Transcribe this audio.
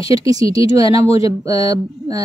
Pressure की सीटी जो है ना वो जब।